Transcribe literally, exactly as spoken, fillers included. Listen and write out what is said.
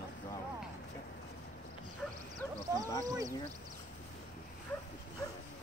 Draw. So come back over here.